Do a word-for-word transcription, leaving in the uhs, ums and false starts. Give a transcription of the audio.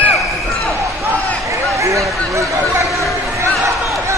You won't have to worry about it.